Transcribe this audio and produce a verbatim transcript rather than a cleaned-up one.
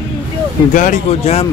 गाडीको जाम।